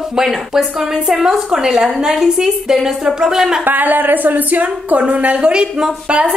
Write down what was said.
Bueno, pues comencemos con el análisis de nuestro problema para la resolución con un algoritmo. Para hacer